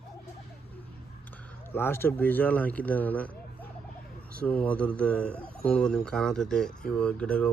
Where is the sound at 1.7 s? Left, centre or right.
Centre.